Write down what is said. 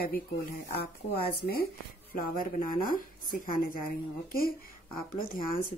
फेविकोल है। आपको आज मैं फ्लावर बनाना सिखाने जा रही हूँ। ओके, आप लोग ध्यान से।